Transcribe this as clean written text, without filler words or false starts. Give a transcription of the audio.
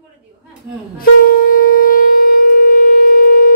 হুম।